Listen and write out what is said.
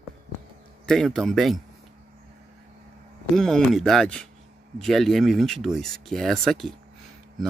Tenho também uma unidade de LM22, que é essa aqui.